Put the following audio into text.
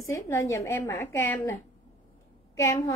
Ship lên giùm em mã cam nè. Cam.